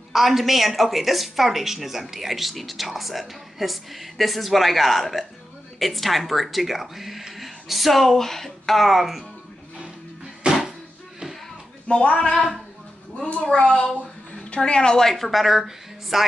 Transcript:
On demand. Okay, this foundation is empty. I just need to toss it. This is what I got out of it. It's time for it to go. So, Moana, LuLaRoe, Turning on a Light for Better Side.